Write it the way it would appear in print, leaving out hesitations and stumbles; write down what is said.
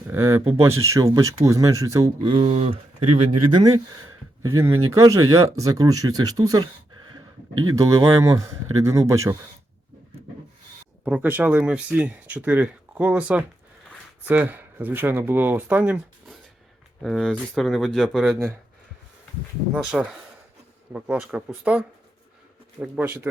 Побачить, що в бачку зменшується рівень рідини, він мені каже, я закручую цей штуцер і доливаємо рідину в бачок. Прокачали ми всі чотири колеса. Це, звичайно, було останнім зі сторони водія переднє. Наша баклажка пуста, як бачите.